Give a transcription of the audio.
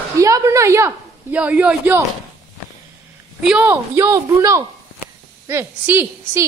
Yo, Bruno, yo. Yo, yo, yo. Yo, yo, Bruno. Si, si.